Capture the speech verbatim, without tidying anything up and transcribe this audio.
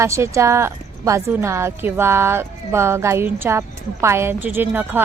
काशेच्या बाजूना किंवा ब गायींच्या पायांचे जे नखं.